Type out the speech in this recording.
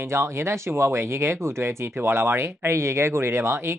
ကြောင့်ရင်သက်ရှူမွားဝယ်ရေခဲဂူတွဲကြီးဖြစ်ပေါ်လာပါတယ်။အဲဒီရေခဲဂူတွေထဲမှာအေး